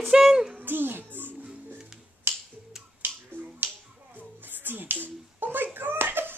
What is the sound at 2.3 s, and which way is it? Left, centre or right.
Finger snapping, right.